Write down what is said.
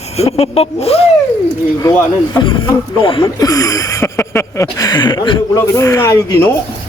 โอ้ย อีกตัวนั่น โดดมันอีก นั่นคือเราก็ยังง่ายอยู่กี่เนาะ